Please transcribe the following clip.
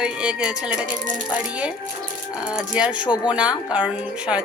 ছেলেটাকে ঘুম পাড়িয়ে যে আর শোবো না, কারণ সাড়ে